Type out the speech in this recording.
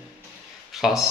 خاص.